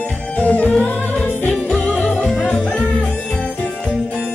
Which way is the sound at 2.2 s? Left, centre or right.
Centre.